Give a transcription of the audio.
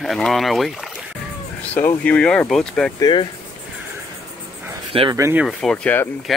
And we're on our way. So here we are, our boat's back there. I've never been here before, Captain.